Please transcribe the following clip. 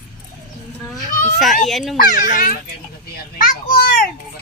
Isa, i-ano mo na lang. Backward!